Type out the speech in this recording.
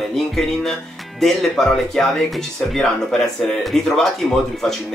LinkedIn delle parole chiave che ci serviranno per essere ritrovati molto più facilmente.